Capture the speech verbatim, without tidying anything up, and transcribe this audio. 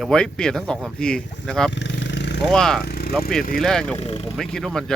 ดี๋ยวไว้เปลี่ยนทั้งสองสามทีนะครับ เพราะว่าเราเปลี่ยนทีแรกเนี่ยโอ้โหผมไม่คิดว่ามันจะ